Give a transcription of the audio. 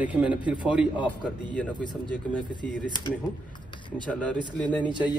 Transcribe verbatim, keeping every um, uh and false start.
देखिए, मैंने फिर फौरी ऑफ कर दी, ये ना कोई समझे कि मैं किसी रिस्क में हूँ। इंशाल्लाह रिस्क लेना ही नहीं चाहिए।